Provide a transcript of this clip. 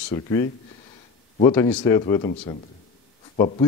Церквей. Вот они стоят в этом центре. В попытке.